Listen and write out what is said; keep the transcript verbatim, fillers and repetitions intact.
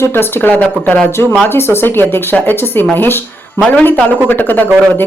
ಟ್ರಸ್ಟಿಗಳಾದ ಪುಟ್ಟರಾಜು, ಮಾಜಿ ಸೊಸೈಟಿ ಅಧ್ಯಕ್ಷ ಎಚ್ಸಿ ಮಹೇಶ್, ಮಳವಳ್ಳಿ ತಾಲೂಕು ಘಟಕದ ಗೌರವ.